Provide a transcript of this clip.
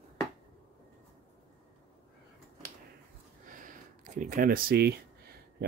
Can you kind of see?